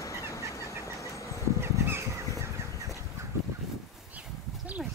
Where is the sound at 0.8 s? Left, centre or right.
Left.